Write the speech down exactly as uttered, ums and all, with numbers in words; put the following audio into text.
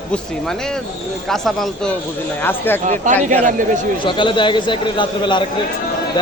বুঝছি, মানে কাঁচামাল তো বুঝি নাই, আজকে এক রেট, পানি খান আপনি বেশি বেশি। সকালে দেখা গেছে এক রেট, রাত্রেবেলা আরেক রেট।